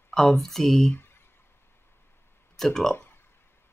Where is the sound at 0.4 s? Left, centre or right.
Centre.